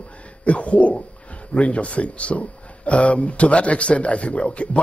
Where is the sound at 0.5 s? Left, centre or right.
Left.